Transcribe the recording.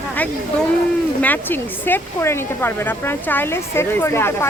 একদম matching set করে নিতে পারবেন, আপনারা চাইলে সেট করে নিতে পারবেন।